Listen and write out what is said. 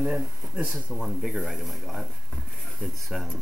And then this is the one bigger item I got. It's